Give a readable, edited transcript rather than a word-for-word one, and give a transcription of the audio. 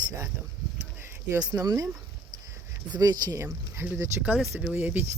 Свято. І основним звичаєм люди чекали собі, уявіть.